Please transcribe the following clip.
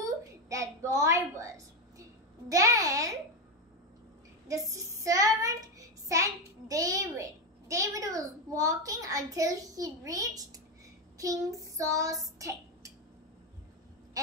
That boy was. Then the servant sent David. David was walking until he reached King Saul's tent.